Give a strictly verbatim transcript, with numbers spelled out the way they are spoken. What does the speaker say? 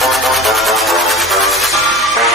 (no speech)